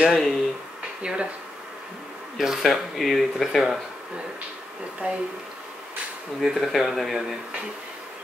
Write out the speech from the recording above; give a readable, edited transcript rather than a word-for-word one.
Y horas. Y 11 y 13 horas. Está ahí. Un día y 13 horas de vida tiene. Sí.